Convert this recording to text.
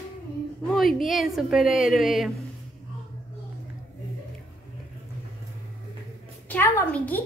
Muy bien, superhéroe. Chao, amiguitos.